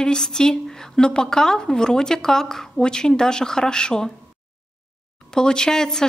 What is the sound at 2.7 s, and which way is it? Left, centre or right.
Speech, left.